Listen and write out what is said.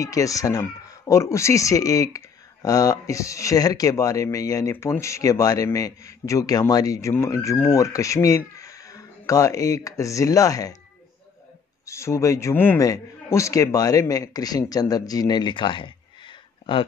के सनम। और उसी से एक इस शहर के बारे में, यानी पुंछ के बारे में, जो कि हमारी जम्मू और कश्मीर का एक ज़िला है सूबे जम्मू में, उसके बारे में कृष्ण चंद्र जी ने लिखा है।